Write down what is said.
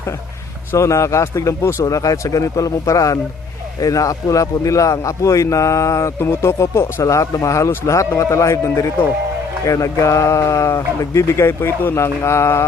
So nakakaastig ng puso na kahit sa ganito lang pong paraan, eh naapula po nila ang apoy na tumutuko po sa lahat ng mga halos lahat ng mga talahib nandirito. Kaya nagbibigay po ito ng